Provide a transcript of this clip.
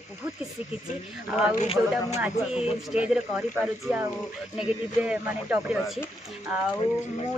ବହୁତ କିଛି ଶିଖିଛି, ଆଉ ଯେଉଁଟା ମୁଁ ଆଜି ଷ୍ଟେଜ୍ରେ କରିପାରୁଛି ଆଉ ନେଗେଟିଭ୍ରେ ମାନେ ଟପ୍ରେ ଅଛି। ଆଉ ମୁଁ।